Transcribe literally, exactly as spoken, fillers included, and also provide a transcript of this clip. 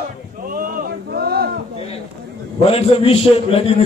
Well, it's a V shape, let it.